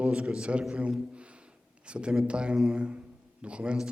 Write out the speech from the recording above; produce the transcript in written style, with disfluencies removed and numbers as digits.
Католицькою церквою, святими тайнами, духовенством.